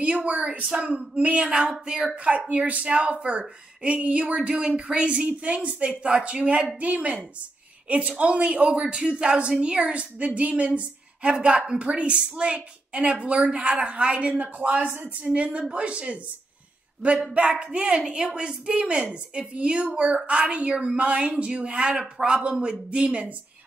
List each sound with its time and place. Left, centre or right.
0.0 s a woman's voice: right
2.0 s a woman's voice: right
17.3 s a woman's voice: right